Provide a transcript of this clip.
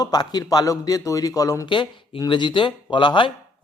পাখির পালক দিয়ে তৈরি কলমকে ইংরেজিতে বলা হয়।